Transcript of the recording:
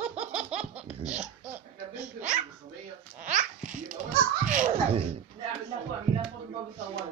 إحنا بننزل عند الصينية يبقى واقف. لا، اعمل لها فوق، اعمل لها فوق، بابا بيصورها.